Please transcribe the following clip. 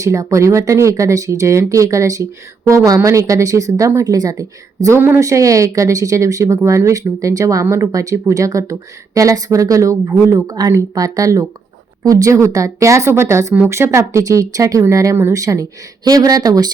परिवर्तनी एकादशी, जयंती एकादशी व वामन एकादशी सुद्धा म्हटले जाते. जो मनुष्य या एकादशीच्या दिवशी भगवान विष्णू त्यांच्या वामन रूपाची पूजा करतो, त्याला स्वर्गलोक, भूलोक आणि पाताल लोक पूज्य होतात. त्यासोबतच मोक्षप्राप्तीची इच्छा ठेवणाऱ्या मनुष्याने हे व्रत अवश्य.